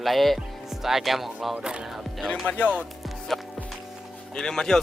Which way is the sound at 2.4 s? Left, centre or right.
Left.